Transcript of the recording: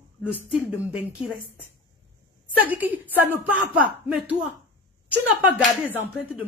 Le style de Mbeng qui reste. Ça dit que ça ne part pas. Mais toi, tu n'as pas gardé les empreintes de